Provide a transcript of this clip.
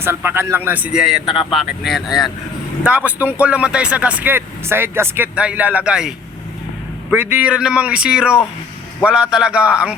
Salpakan lang ng CDI at nakapaket na yan. Ayan. Tapos tungkol naman tayo sa gasket, sa head gasket na ilalagay. Pwede rin namang isiro. Wala talaga ang